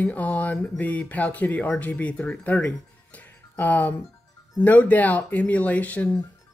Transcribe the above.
On the Powkiddy RGB30. No doubt emulation